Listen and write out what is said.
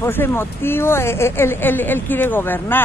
Por ese motivo, él quiere gobernar.